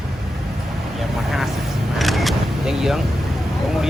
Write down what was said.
ยามาฮ่า15เยื้องๆโรงเรียน